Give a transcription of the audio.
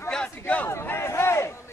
Got to go. Hey, hey!